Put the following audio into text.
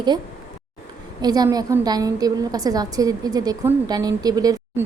এই যে আমি এখন ডাইনিং টেবিলের কাছে যাচ্ছি। এই যে দেখুন ডাইনিং টেবিলের।